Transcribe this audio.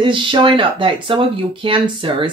Is showing up that some of you Cancers